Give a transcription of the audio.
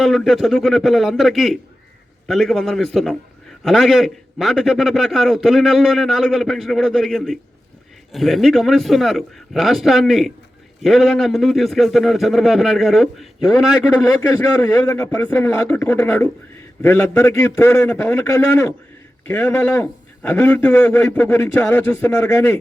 ఉంటే చదువుకునే పిల్లలందరికీ తల్లికి వందనం ఇస్తున్నాం. అలాగే మాట చెప్పిన ప్రకారం తొలి నెలలోనే 4,000 పెన్షన్ కూడా జరిగింది. ఇవన్నీ గమనిస్తున్నారు. రాష్ట్రాన్ని ఏ విధంగా ముందుకు తీసుకెళ్తున్నాడు చంద్రబాబు నాయుడు గారు, యువ నాయకుడు లోకేష్ గారు ఏ విధంగా పరిశ్రమలు ఆకట్టుకుంటున్నాడు. వీళ్ళందరికీ తోడైన పవన్ కళ్యాణ్ కేవలం అభివృద్ధి వైపు గురించి ఆలోచిస్తున్నారు. కానీ.